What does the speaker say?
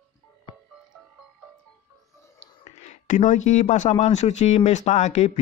Dina iki pasamuan suci mestakake.